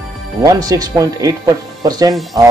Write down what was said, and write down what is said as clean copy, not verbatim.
16.8%